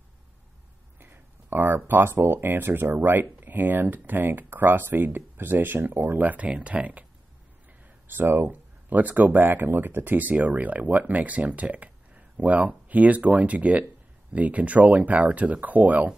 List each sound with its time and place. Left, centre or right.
0.9 s speech: right
8.1 s speech: right